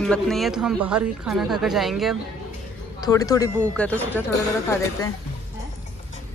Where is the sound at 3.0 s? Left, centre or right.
Centre.